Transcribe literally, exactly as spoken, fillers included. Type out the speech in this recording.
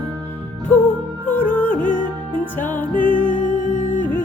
부르는 자는.